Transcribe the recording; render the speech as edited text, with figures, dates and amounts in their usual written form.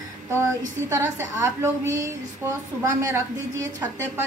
तो इसी तरह से आप लोग भी इसको सुबह में रख दीजिए छत्ते पर।